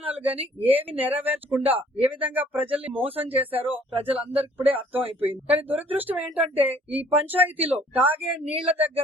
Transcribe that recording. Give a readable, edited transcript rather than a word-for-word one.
గాని ఏమి నెరవేర్చకుండా ఏ విధంగా ప్రజల్ని మోసం చేశారో ప్రజలందరికీ ఇప్పుడే అర్థం అయిపోయింది. కానీ దురదృష్టం ఏంటంటే ఈ పంచాయతీలో తాగే నీళ్ల దగ్గర.